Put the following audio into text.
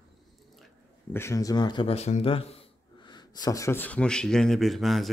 5-ci mərtəbəsində satışa çıxmış yeni bir mənzil.